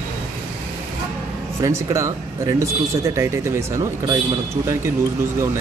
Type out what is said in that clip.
Friends, ఇక్కడ రెండు screws అయితే టైట్ అయితే వేశాను. ఇక్కడ ఇవి మనకు చూడడానికి లూజ్గా ఉన్నాయి.